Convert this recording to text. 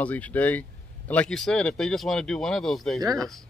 Each day. And like you said, if they just want to do one of those days with us.